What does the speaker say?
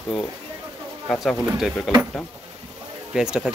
তো কাঁচা হলুদ টাইপের কালারটা, প্রাইসটা থাকছে।